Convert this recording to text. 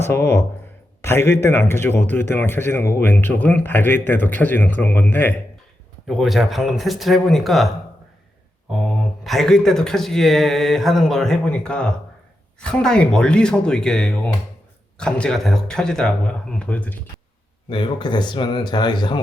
밝을 때는 안 켜지고 어두울 때만 켜지는 거고, 왼쪽은 밝을 때도 켜지는 그런 건데, 요걸 제가 방금 테스트를 해보니까 밝을 때도 켜지게 하는 걸 해보니까 상당히 멀리서도 이게 감지가 돼서 켜지더라고요. 한번 보여드릴게요. 네, 이렇게 됐으면은 제가 이제 한번